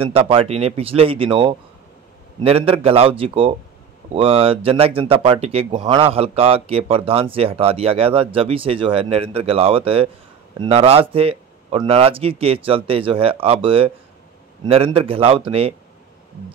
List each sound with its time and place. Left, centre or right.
0.0 s speech: right